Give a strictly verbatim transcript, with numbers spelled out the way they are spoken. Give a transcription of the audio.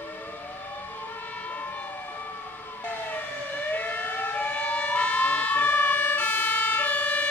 (no speech)